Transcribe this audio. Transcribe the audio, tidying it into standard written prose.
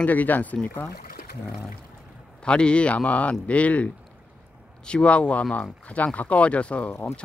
적이지 않습니까? 달이 아마 내일 지구하고 아마 가장 가까워져서 엄청.